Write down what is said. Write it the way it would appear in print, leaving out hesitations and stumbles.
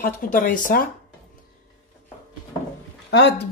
Waxaad ku daraysaa aad.